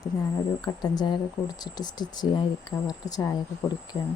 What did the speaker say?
അപ്പോൾ ഞാനൊരു കട്ടൻ ചായ ഒക്കെ കുടിച്ചിട്ട് സ്റ്റിച്ച് ചെയ്യാൻ ഇരിക്കാൻ പറഞ്ഞിട്ട് ചായയൊക്കെ കുടിക്കുകയാണ്.